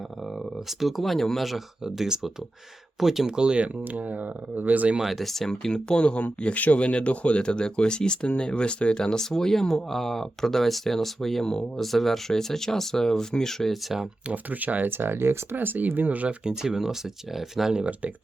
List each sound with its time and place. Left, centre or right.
0.3 s speech: centre
1.8 s speech: centre
3.8 s speech: right
4.9 s speech: centre
13.8 s speech: centre
14.3 s speech: right
14.8 s speech: right
15.5 s speech: right
16.4 s speech: centre